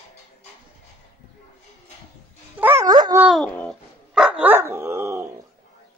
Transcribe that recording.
(no speech)